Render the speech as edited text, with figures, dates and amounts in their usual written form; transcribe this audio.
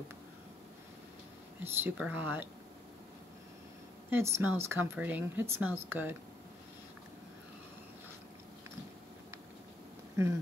It's super hot. It smells comforting. It smells good.